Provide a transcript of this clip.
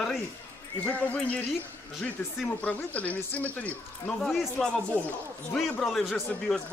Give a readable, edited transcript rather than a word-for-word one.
Тариф. І ви повинні рік жити з цим управителем і з цими тариф. Но ви, слава Богу, вибрали вже собі ось.